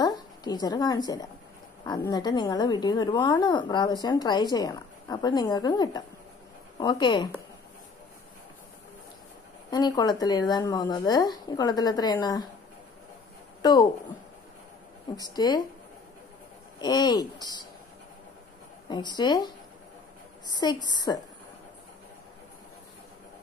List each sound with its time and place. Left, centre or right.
0.0 s a woman's voice: centre
9.7 s speech: centre
13.6 s a woman's voice: centre
15.2 s speech: centre
16.8 s speech: centre
18.9 s speech: centre
20.5 s speech: centre